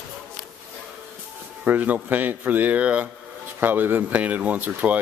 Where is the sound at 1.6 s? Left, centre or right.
Right.